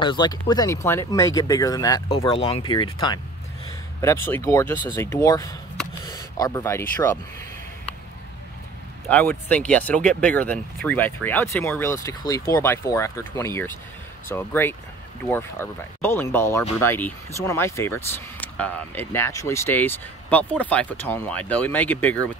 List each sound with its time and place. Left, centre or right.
0.0 s speech: centre
9.1 s speech: centre